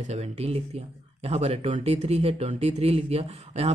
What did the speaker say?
17 लिख दिया, यहाँ पर 23 है 23 लिख दिया, और यहाँ।